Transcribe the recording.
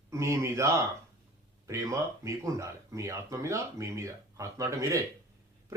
మీ మీద ప్రేమ మీకు ఉండాలి. మీ ఆత్మ మీద, మీ మీద. ఆత్మ అంటే మీరే.